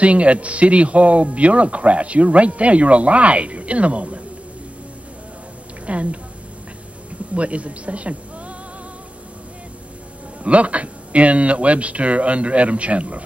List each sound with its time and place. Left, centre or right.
0.0 s speech: right
5.9 s speech: right
7.3 s speech: right
10.4 s speech: right